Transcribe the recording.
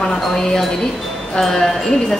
Coconut oil. Jadi ini bisa.